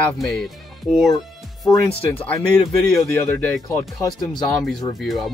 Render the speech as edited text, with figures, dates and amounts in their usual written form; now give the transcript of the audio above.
Have made. Or, for instance, I made a video the other day called Custom Zombies Review. I